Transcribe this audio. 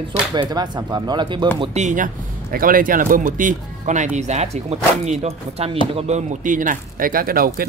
Shop về cho bác sản phẩm đó là cái bơm 1 ti nhá. Đấy, các bác lên cho em là bơm 1 ti. Con này thì giá chỉ có 100.000 thôi, 100.000 cho con bơm 1 ti như này. Đây các cái đầu kết.